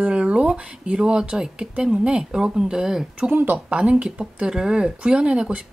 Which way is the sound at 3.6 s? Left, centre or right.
Right.